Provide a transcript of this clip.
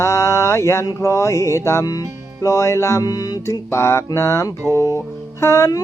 ยันคล้อยต่ำลอยลำถึงปากน้ำโพหัน